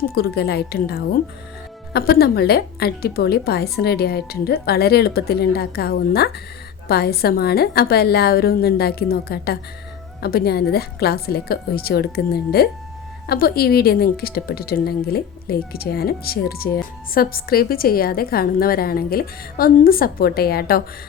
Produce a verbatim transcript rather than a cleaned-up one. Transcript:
കുറുകലായിട്ടുണ്ടാവും. അപ്പം നമ്മളുടെ അടിപൊളി പായസം റെഡി ആയിട്ടുണ്ട്. വളരെ എളുപ്പത്തിൽ ഉണ്ടാക്കാവുന്ന പായസമാണ്. അപ്പോൾ എല്ലാവരും ഒന്ന് ഉണ്ടാക്കി നോക്കാം കേട്ടോ. അപ്പോൾ ഞാനിത് ഗ്ലാസ്സിലേക്ക് ഒഴിച്ചു കൊടുക്കുന്നുണ്ട്. അപ്പോൾ ഈ വീഡിയോ നിങ്ങൾക്ക് ഇഷ്ടപ്പെട്ടിട്ടുണ്ടെങ്കിൽ ലൈക്ക് ചെയ്യാനും ഷെയർ ചെയ്യാനും സബ്സ്ക്രൈബ് ചെയ്യാതെ കാണുന്നവരാണെങ്കിൽ ഒന്ന് സപ്പോർട്ട് ചെയ്യാം കേട്ടോ.